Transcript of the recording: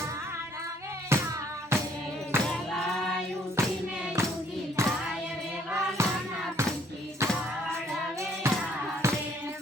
આવે આવે. વહેલા ઉઠીને ઉડી જાય રે વાલાના પંખી ઝાડ હવે આવે.